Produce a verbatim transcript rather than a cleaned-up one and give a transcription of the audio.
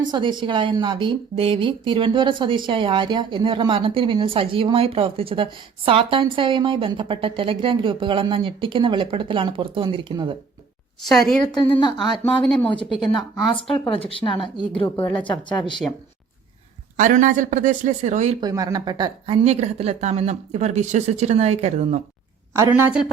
സ്വദേശികളായ നവീൻ, ദേവി, തിരുവനന്തപുരം സ്വദേശിയായ ആര്യ എന്നിവരുടെ മരണത്തിന് പിന്നിൽ സജീവമായി പ്രവർത്തിച്ചത് സാത്താൻ സേവയുമായി ബന്ധപ്പെട്ട ടെലഗ്രാം ഗ്രൂപ്പുകളെന്ന ഞെട്ടിക്കുന്ന വെളിപ്പെടുത്തലാണ് പുറത്തുവന്നിരിക്കുന്നത്. ശരീരത്തിൽ നിന്ന് ആത്മാവിനെ മോചിപ്പിക്കുന്ന ആസ്ട്രൽ പ്രൊജക്ഷനാണ് ഈ ഗ്രൂപ്പുകളിലെ ചർച്ചാ വിഷയം. അരുണാചൽ പ്രദേശിലെ സിറോയിൽ പോയി മരണപ്പെട്ടാൽ അന്യഗ്രഹത്തിലെത്താമെന്നും ഇവർ വിശ്വസിച്ചിരുന്നതായി കരുതുന്നു. അരുണാചൽ.